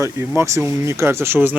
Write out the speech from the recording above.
І максимум, мені кажеться, що ви